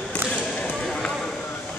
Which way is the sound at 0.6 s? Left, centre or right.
Centre.